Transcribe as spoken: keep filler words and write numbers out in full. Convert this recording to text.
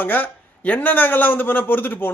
என்ன நாங்கெல்லாம் வந்து பண்ண பொறுத்துட்டு போகணும்.